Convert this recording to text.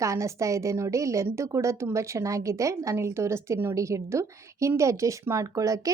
ಕಾಣಿಸ್ತಾ ಇದೆ ನೋಡಿ. ಲೆಂತು ಕೂಡ ತುಂಬ ಚೆನ್ನಾಗಿದೆ. ನಾನಿಲ್ಲಿ ತೋರಿಸ್ತೀನಿ ನೋಡಿ ಹಿಡಿದು. ಹಿಂದೆ ಅಡ್ಜಸ್ಟ್ ಮಾಡ್ಕೊಳ್ಳೋಕ್ಕೆ.